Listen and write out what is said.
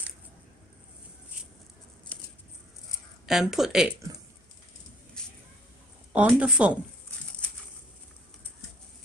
And put it on the phone.